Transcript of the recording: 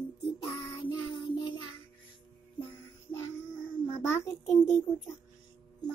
Kita na na na na na. Ma, bakit hindi ko siya?